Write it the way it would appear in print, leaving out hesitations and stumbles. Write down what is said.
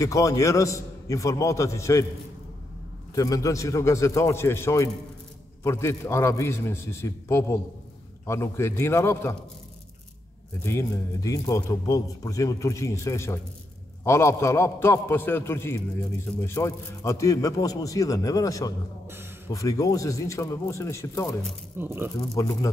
Ka njerëz informatat i çojnë. Ti mendon se këto gazetarë që e shajnë për ditë arabizmin si popull, a nuk e din arabta? E din, e din, po ato boll, për shembull Turqinë, se e shajnë. Arab të arab, tap, pastaj edhe Turqinë, ja nisën me shajt, aty me pas mundësi dhe neve na shajnë. Po frigohen se s'din çka me bo se ne shqiptarë jena. Po nuk na.